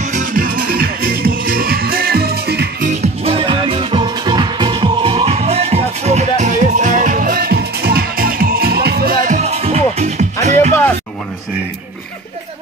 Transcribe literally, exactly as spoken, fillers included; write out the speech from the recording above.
I want to say.